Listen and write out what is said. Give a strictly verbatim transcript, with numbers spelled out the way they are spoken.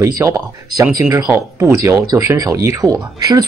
韦小宝。降清之后不久就身首异处了，失。